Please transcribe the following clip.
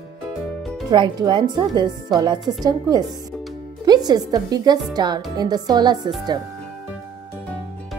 Try to answer this solar system quiz. Which is the biggest star in the solar system?